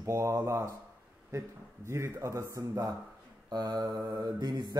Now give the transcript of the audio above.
Boğalar hep Girit adasında denizden.